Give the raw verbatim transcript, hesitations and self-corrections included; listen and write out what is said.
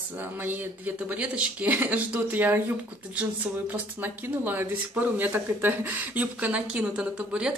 Мои две табуреточки ждут. Я юбку-то джинсовую просто накинула, а до сих пор у меня так эта юбка накинута на табуретку.